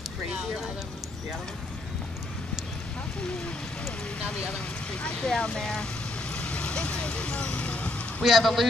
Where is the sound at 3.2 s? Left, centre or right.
Centre.